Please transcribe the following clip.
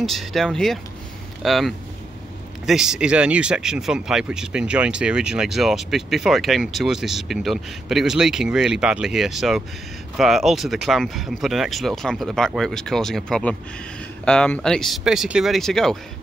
Down here. This is a new section front pipe which has been joined to the original exhaust. Before it came to us this has been done, but it was leaking really badly here, so I've altered the clamp and put an extra little clamp at the back where it was causing a problem, and it's basically ready to go.